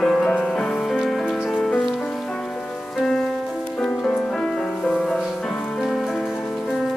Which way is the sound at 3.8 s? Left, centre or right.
Centre.